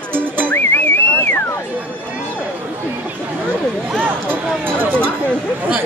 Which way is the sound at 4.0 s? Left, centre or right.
Right.